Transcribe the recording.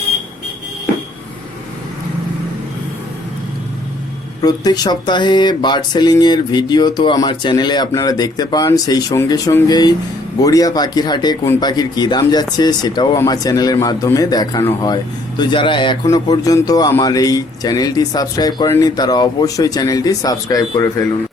প্রত্যেক সপ্তাহে bird সেলিংয়ের video তো আমার চ্যানেলে আপনারা দেখতে পান, সেই সঙ্গে সঙ্গেই গড়িয়া পাখির হাটে কোন পাখির কী দাম যাচ্ছে সেটাও আমার চ্যানেলের মাধ্যমে দেখানো হয়। তো যারা এখনও পর্যন্ত আমার এই চ্যানেলটি সাবস্ক্রাইব করেননি তারা অবশ্যই চ্যানেলটি সাবস্ক্রাইব করে ফেলুন।